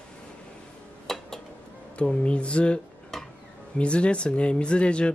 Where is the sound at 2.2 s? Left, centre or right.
Left.